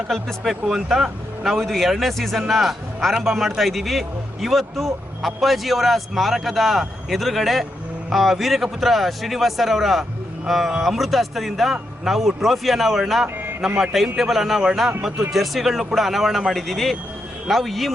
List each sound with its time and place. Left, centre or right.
0.1 s speech: centre
13.2 s a sound: right
14.2 s speech: centre